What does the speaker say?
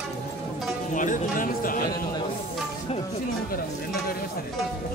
ありがとうございました。ありがとうございます。市の方からも連絡ありましたね。